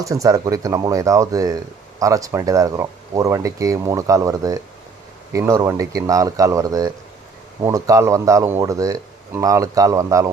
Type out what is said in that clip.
சென்சாரை குறித்து நம்மளும் ஏதாவது ஆராய்ச்சி பண்ணிகிட்டே தான் இருக்கிறோம். ஒரு வண்டிக்கு 3 கால் வருது, இன்னொரு வண்டிக்கு 4 கால் வருது. 3 கால் வந்தாலும் ஓடுது, 4 கால் வந்தாலும்.